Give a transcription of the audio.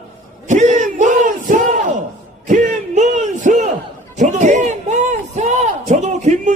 김문수! 김문수! 저도 김문수! 저도 김문수.